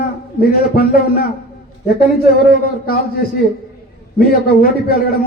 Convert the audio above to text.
మీరు ఏదో పనిలో ఉన్నా ఎక్కడి నుంచో ఎవరో ఒకరు కాల్ చేసి మీ యొక్క ఓటీపీ అడగడము.